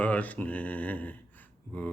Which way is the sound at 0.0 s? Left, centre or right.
Left.